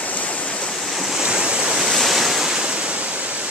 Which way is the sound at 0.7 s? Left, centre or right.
Centre.